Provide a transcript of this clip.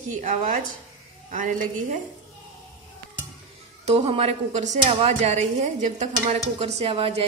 की आवाज़ आने लगी है। तो हमारे कुकर से आवाज़ आ रही है। जब तक हमारे कुकर से आवाज़ आए।